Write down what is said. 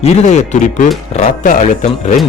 இருதய துடிப்பு, ரத்த அழுத்தம்.